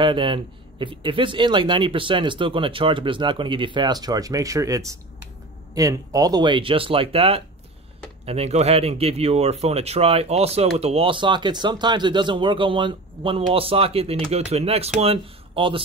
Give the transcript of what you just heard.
And if it's in like 90%, it's still going to charge, but it's not going to give you fast charge. Make sure it's in all the way just like that. And then go ahead and give your phone a try. Also with the wall socket, sometimes it doesn't work on one wall socket. Then you go to the next one, all the